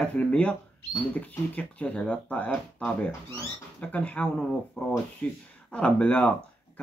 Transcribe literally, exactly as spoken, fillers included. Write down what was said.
في المية من داكشي اللي كيقتات على الطائر في الطبيعة. حنا كنحاولوا نوفروا هادشي راه بلا.